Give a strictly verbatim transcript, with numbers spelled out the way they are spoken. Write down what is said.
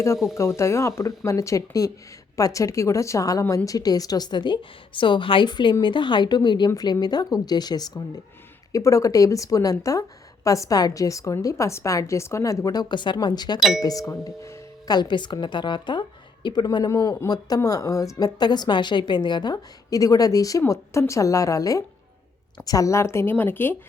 Cook అవుతాయో అప్పుడు మన చట్నీ పచ్చడికి కూడా చాలా మంచి టేస్ట్ వస్తుంది. So high flame మీద, high to medium flame మీద కుక్ చేసేసుకోండి. ఇప్పుడు ఒక టేబుల్ స్పూన్ అంతా పసుపు యాడ్ చేసుకోండి. పసుపు యాడ్ చేసుకొని అది కూడా ఒకసారి మంచిగా కలిపేసుకోండి. కలిపేసుకున్న తర్వాత ఇప్పుడు మనము మొత్తం మెత్తగా స్మాష్ అయిపోయింది కదా, ఇది కూడా తీసి మొత్తం చల్లారాలి. చల్లారితేనే మనకి.